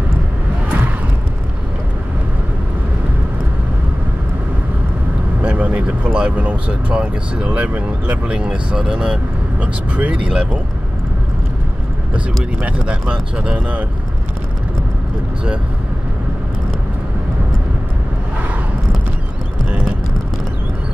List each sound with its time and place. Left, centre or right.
5.4 s vehicle: right
6.1 s speech: right
13.1 s speech: centre